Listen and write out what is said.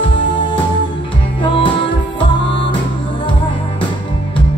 Don't wanna fall in love.